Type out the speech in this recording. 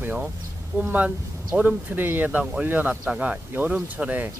꽃만 얼음 트레이에다 얼려놨다가 여름철에.